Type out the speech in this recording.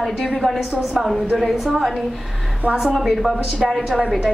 Debut गर्ने सोचमा हुनुहुँदो रहेछ। अनि उहाँसँग भेट भएपछि डाइरेक्टरलाई भेटाइ।